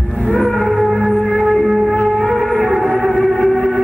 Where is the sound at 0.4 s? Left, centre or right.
Centre.